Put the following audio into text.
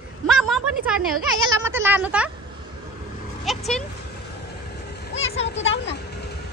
म पनि चढ्ने हो क्या, यसलाई मात्रै लानु त एकछिन उहाँसम्म कुदाउ न।